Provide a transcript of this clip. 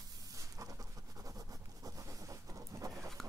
Yeah, I've got